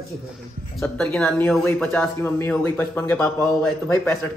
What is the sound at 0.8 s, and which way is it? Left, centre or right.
Speech, centre.